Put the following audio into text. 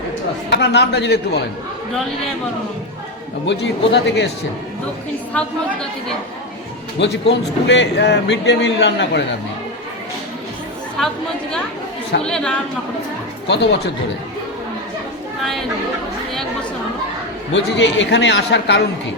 আপনার নামটা যদি একটু বলেন। ডলি রায় বর্মন। বলছি কোথা থেকে এসছেন? দক্ষিণ সাউথ মজগা থেকে। বলছি কোন স্কুলে mid day meal রান্না করেন আপনি? সাউথ মজগা স্কুলে রান্না করেছি। কত বছর ধরে? প্রায় এক বছর হলো। বলছি যে এখানে আসার কারণ কি?